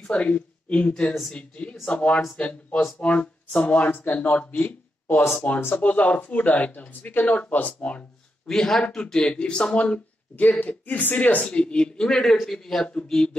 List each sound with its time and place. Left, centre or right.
0.0 s a woman's voice: centre
4.6 s a sound: left
5.6 s speech: left
5.9 s speech: centre
8.5 s a man's voice: centre